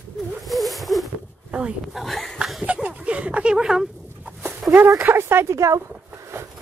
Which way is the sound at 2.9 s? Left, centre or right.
Right.